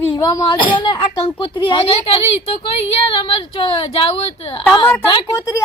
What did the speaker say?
વિવામાં આવજો ને આ કંકોત્રી આવી. હગાઈ કરી તો કોઈ યાર, અમારે જાવું હોય તો તમાર કંકોત્રી.